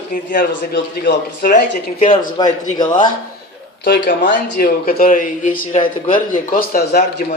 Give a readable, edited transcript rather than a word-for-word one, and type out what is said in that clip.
Акинфенов забил 3 гола. Представляете, Акинфенов забивает 3 гола той команде, у которой есть играет Гвардия, Коста, Азар, Ди.